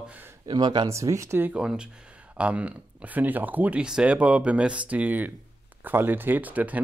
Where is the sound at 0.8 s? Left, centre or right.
Right.